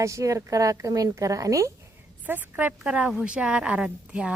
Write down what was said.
Share करा, comment करा आणि सबस्क्राईब करा. हुशार आराध्या.